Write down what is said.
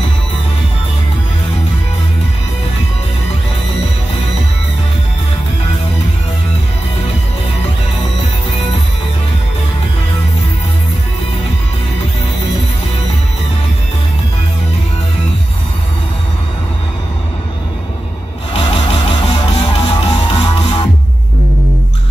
(no speech)